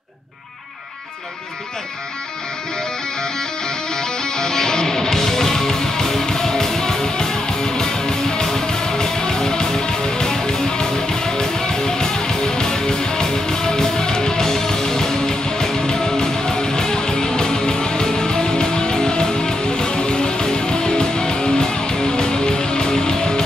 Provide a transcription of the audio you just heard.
Itsila ten zbytek.